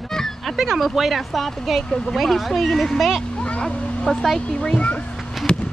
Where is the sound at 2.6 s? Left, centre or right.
Centre.